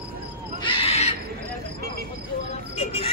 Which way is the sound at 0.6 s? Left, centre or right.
Centre.